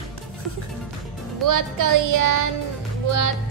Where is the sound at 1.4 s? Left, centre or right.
Right.